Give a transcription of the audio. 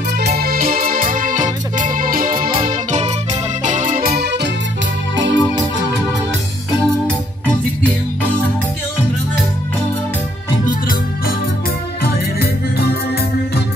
Si piensas que otra vez en tu trampa caeré.